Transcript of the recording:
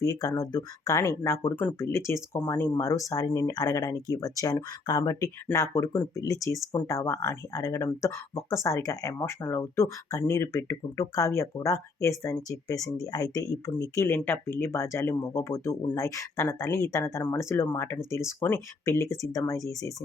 Fake అనొద్దు, కానీ నా కొడుకును పెళ్లి చేసుకోమని మరోసారి నిన్ను అడగడానికి వచ్చాను. కాబట్టి నా కొడుకును పెళ్లి చేసుకుంటావా అని అడగడంతో ఒక్కసారిగా ఎమోషనల్ అవుతూ కన్నీరు పెట్టుకుంటూ కావ్య కూడా ఎస్ అని చెప్పేసింది. అయితే ఇప్పుడు నిఖిల్ ఎంట పెళ్లి బాజాలు మోగబోతూ ఉన్నాయి. తన తల్లి తన తన మనసులో మాటను తెలుసుకొని పెళ్లికి సిద్ధమై చేసేసింది.